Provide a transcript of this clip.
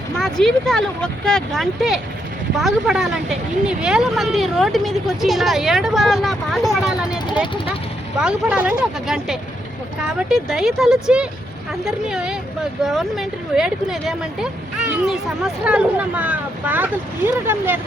మా జీవితాలు ఒక్క గంటే బాగుపడాలంటే ఇన్ని వేల మంది రోడ్డు మీదకి వచ్చి ఇలా ఏడవాలా బాధపడాలనేది లేకుండా బాగుపడాలంటే ఒక గంటే. కాబట్టి దయతలిచి అందరినీ గవర్నమెంట్ వేడుకునేది ఏమంటే, ఇన్ని సంవత్సరాలు ఉన్న మా బాధలు తీరడం లేదు.